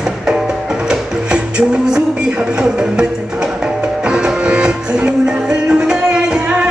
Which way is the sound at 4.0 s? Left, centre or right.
Centre.